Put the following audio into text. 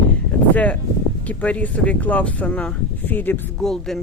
Це кипарисовик Лавсона Philips Golden.